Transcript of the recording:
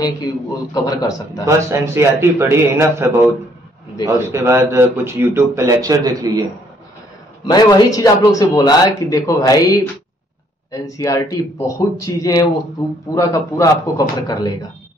कि वो कवर कर सकता है? बस एनसीईआरटी पढ़िए, इनफ है बहुत। और उसके बाद कुछ यूट्यूब पे लेक्चर देख लीजिए। मैं वही चीज आप लोग से बोला कि देखो भाई, एनसीईआरटी बहुत चीजें हैं, वो पूरा का पूरा आपको कवर कर लेगा।